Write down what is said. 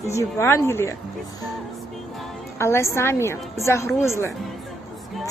Євангеліє, але самі загрузли.